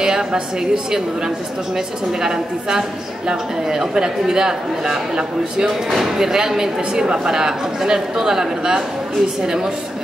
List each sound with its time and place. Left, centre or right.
0.0 s a sound: centre
2.2 s speech: centre
5.9 s speech: centre